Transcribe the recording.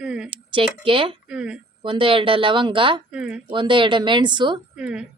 ಚಕ್ಕೆ, ಒಂದು ಎರಡು ಲವಂಗ, ಒಂದು ಎರಡು ಮೆಣಸು.